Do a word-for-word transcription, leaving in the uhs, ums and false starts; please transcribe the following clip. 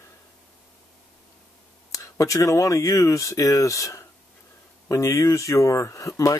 What you're going to want to use is, when you use your micro